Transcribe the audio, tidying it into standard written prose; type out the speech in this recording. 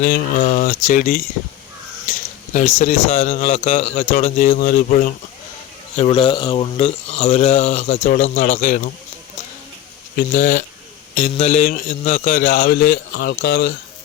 ചെടി, നഴ്സറി സാധനങ്ങളൊക്കെ കച്ചവടം ചെയ്യുന്നവരിപ്പോഴും ഇവിടെ ഉണ്ട്. അവരെ കച്ചവടം നടക്കുകയാണ്. പിന്നെ ഇന്നലെയും ഇന്നൊക്കെ രാവിലെ ആൾക്കാർ.